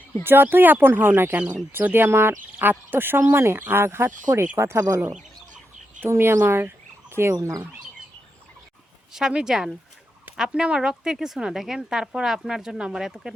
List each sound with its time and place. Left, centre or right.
0.3 s speech: right
6.0 s fowl: right
7.3 s speech: right
9.1 s speech: centre